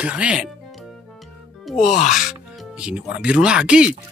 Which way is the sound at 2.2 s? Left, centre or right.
Centre.